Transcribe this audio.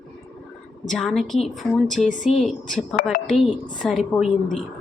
Janaki phone చేసి చెప్పబట్టి సరిపోయింది.